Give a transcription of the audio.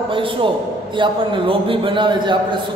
પૈસો એ આપણને લોભી બનાવે છે. આપણે.